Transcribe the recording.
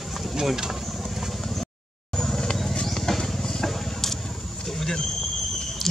មួយ។ ទុកមួយទៀត។